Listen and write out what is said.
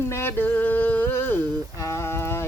แน่เด้ออาย